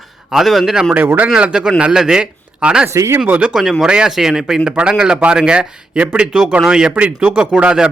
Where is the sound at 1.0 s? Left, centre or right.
Right.